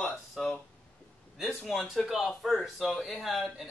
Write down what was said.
So this one took off first, so it had an